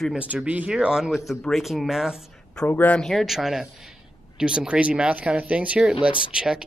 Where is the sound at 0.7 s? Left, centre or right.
Centre.